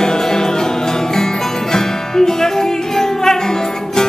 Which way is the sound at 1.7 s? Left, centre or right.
Centre.